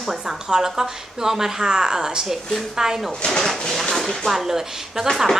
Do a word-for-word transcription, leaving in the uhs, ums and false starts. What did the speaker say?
ขนสังเคราะห์แล้วก็มิวเอามาทาเอ่อ shading ใต้โหนกคิ้วแบบนี้นะคะ ทุกวันเลย แล้วก็สามารถ